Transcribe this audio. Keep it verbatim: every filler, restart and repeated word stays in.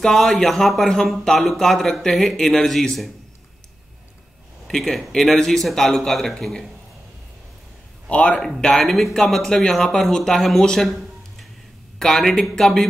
का यहां पर हम ताल्लुकात रखते हैं एनर्जी से, ठीक है, एनर्जी से ताल्लुकात रखेंगे। और डायनेमिक का मतलब यहां पर होता है मोशन, काइनेटिक का भी।